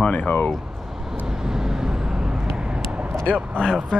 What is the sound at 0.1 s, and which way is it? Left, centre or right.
Speech, left.